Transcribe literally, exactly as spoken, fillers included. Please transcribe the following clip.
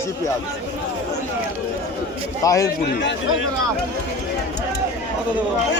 পেঁয়াজ তাহেরপুরি।